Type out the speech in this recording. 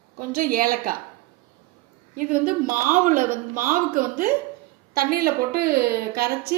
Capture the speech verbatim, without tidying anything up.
கொஞ்சம் ஏலக்காய். இது வந்து மாவில் வந்து மாவுக்கு வந்து தண்ணியில் போட்டு கரைச்சி.